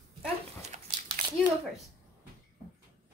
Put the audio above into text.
Okay. You go first.